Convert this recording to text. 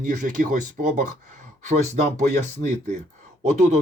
Ніж в якихось спробах щось нам пояснити. Отут.